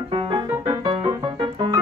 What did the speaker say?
(no speech)